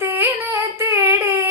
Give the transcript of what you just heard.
തേനെ തേടി.